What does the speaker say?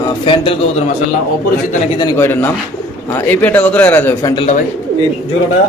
Fantail কবুতর মাশাআল্লাহ, অপরিচিত নাকি জানি কয়টার নাম। এই পেয়ারটা কত টাকা রাখা যাবে ফ্যান্টেলটা ভাই? এই জোড়াটা।